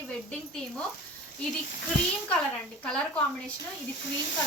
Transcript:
Wedding theme. ఇది cream colour అండి, colour combination ఇది క్రీమ్ కలర్.